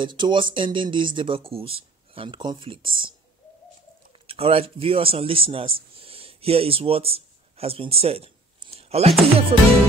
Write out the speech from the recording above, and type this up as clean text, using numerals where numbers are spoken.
Towards ending these debacles and conflicts. All right, viewers and listeners, here is what has been said. I'd like to hear from you.